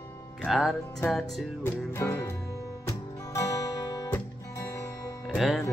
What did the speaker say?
Got a tattoo in Berlin and